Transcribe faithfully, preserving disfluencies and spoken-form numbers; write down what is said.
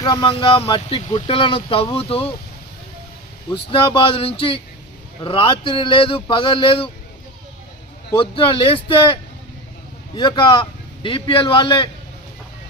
అక్రమంగా మట్టి గుట్టలను తవ్వుతూ హుస్నాబాద్ నుంచి రాత్రి లేదు, పగలు లేదు, పొద్దున లేస్తే ఈ యొక్క డిపిఎల్ వాళ్ళే.